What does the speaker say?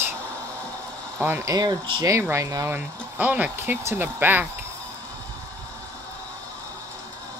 On Air J right now, and oh, and a kick to the back.